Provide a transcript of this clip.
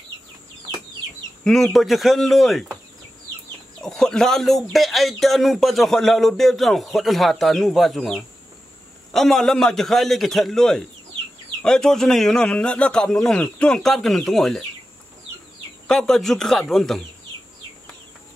Nu pa kikhen loi. Khut lha lou be ai ta nu pa chu khut lha lou be chu khut lha ta nu pa chunga. Ama lama kikhai le kithat loi. Ai chu chu na hi no, na kap no no, tuang kap kin tung oi le. Kap ka chu kap don tang.